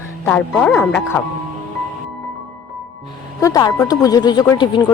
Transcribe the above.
তারপর আমরা খাবো। তো তারপর তো পুজো টুজো করে টিফিন।